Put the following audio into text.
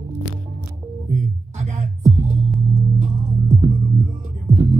Yeah. I got two phones, one for the plug and one for